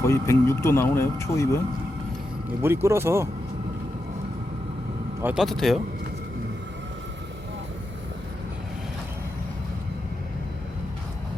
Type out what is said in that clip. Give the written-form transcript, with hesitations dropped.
거의 106도 나오네요. 초입은 물이 끓어서 따뜻해요.